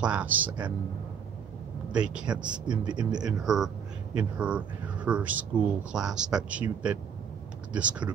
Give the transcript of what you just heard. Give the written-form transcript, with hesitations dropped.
Class, and they can't in her school class that this could have.